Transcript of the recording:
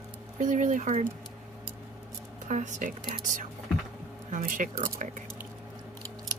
Really, really hard plastic. That's so cool. Let me shake it real quick.